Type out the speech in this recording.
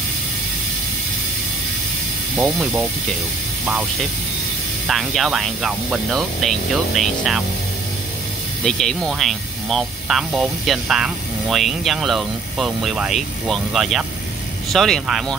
44 triệu bao ship. Tặng cho bạn gọng bình nước, đèn trước đèn sau. Địa chỉ mua hàng 184/8 Nguyễn Văn Lượng, phường 17, quận Gò Vấp. Số điện thoại mua.